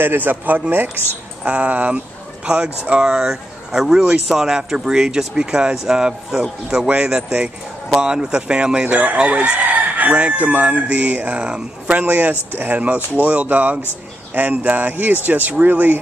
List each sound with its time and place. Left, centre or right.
0.0 s speech: right
1.4 s speech: right
2.4 s speech: centre
3.2 s speech: centre
8.8 s speech: right
12.0 s speech: right